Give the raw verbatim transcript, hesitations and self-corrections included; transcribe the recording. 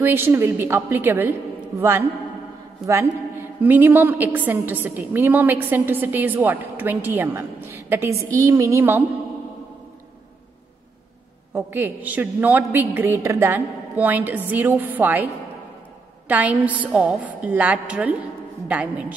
Equation will be applicable one when minimum eccentricity. Minimum eccentricity is what? twenty millimeters. That is E minimum, okay, should not be greater than zero point zero five times of lateral dimension.